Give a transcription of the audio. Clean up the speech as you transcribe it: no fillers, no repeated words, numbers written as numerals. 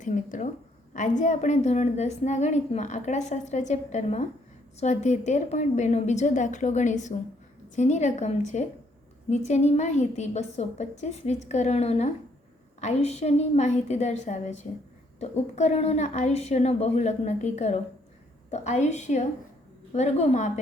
મિત્રો, આજે આપણે ધોરણ 10ના ગણિતમાં આંકડાશાસ્ત્ર ચેપ્ટરમાં સ્વાધ્યાય 13.2નો બીજો દાખલો ગણીશું, જેની રકમ છે. નીચેની માહિતી 225 વીજકરણોના આયુષ્યની માહિતી દર્શાવે છે. તો ઉપકરણોના આયુષ્યનો બહુલક નક્કી કરો. તો આયુષ્ય વર્ગોમાં આપેલું.